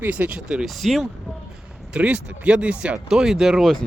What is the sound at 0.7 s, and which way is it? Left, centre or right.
Speech, centre.